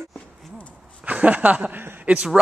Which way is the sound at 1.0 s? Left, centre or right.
Right.